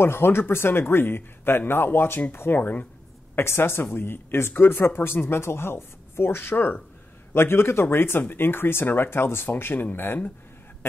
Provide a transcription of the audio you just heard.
100% agree that not watching porn excessively is good for a person's mental health, for sure. Like, you look at the rates of increase in erectile dysfunction in men,